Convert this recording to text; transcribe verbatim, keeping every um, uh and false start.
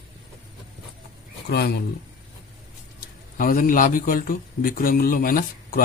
ক্রয় মূল্য। আমরা জানি লাভ ইকুয়াল টু বিক্রয় মূল্য মাইনাস ক্রয়।